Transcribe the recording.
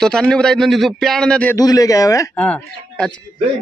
तो थाने बताई, प्याण ने थे दूध लेके आए हुए हैं? हाँ। अच्छा।